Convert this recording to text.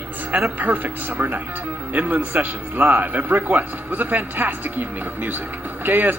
And a perfect summer night. Inland Sessions live at Brick West was a fantastic evening of music. KS.